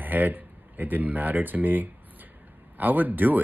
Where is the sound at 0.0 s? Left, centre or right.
Right.